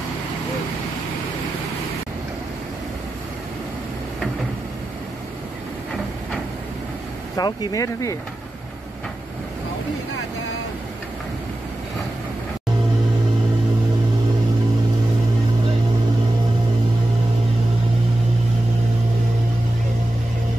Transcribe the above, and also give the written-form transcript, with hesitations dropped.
เสากี่เมตรครับพี่ เสานี่น่าจะ